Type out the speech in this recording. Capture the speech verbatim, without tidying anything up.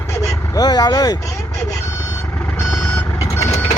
เลยเอาเลย